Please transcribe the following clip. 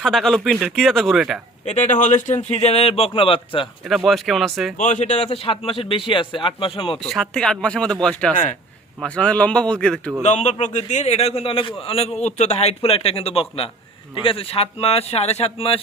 সাদা কালো প্রিন্টের কি জাতের গরু এটা? এটা হলস্টেইন ফ্রিজিয়ানের বকনা বাচ্চা। এটা বয়স কেমন আছে? বয়স এটার আছে 7 মাসের বেশি আছে, 8 মাসের মতো। 7 থেকে 8 মাসের মধ্যে বয়সটা আছে। হ্যাঁ। মাস অনেক লম্বা প্রকৃতির একটু গরু। লম্বা প্রকৃতির, এটাও কিন্তু অনেক অনেক উচ্চতা, হাইটফুল একটা কিন্তু বকনা, ঠিক আছে। 7 মাস, 7.5 মাস।